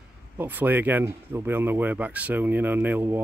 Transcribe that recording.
Hopefully again they'll be on their way back soon. You know, Neil